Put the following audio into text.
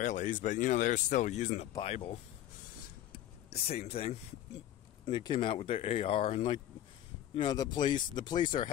Israelis, but, you know, they're still using the Bible. Same thing. They came out with their AR, and, like, you know, the police are